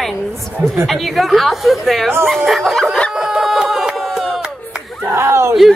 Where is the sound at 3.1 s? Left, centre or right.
Centre.